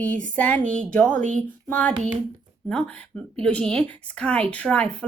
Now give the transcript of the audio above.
Sunny, jolly, muddy နော်ပြီးလို့ရှိရင် sky, try.